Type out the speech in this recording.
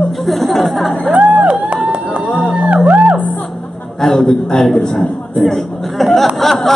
I had a good time. Thanks.